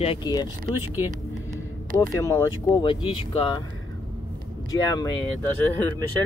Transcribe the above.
Всякие штучки. Кофе, молочко, водичка, джемы, даже вермишель.